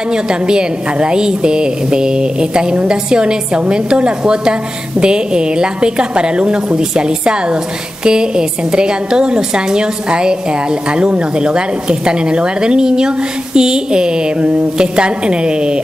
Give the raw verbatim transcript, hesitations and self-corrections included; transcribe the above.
Año también, a raíz de, de estas inundaciones, se aumentó la cuota de eh, las becas para alumnos judicializados, que eh, se entregan todos los años a, a, a alumnos del hogar que están en el hogar del niño y eh, que están en, eh,